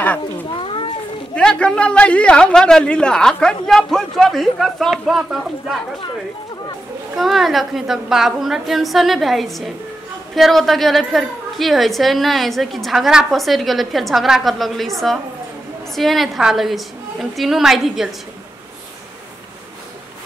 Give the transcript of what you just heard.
देख न लही हमर लीला अखन या फूल चोभी के सब बात हम जाके कहै। कहाँ एल अखनी तक बाबू? हमरा टेंशने भए जाइ छै। फेर ओतऽ गेलै, फेर की होइ छै नहि होइ छै, कि झगड़ा पसरि गेलै, फेर झगड़ा कर लगलै सब, से नहि था लगै छै। तीनू माइधी गेल छै।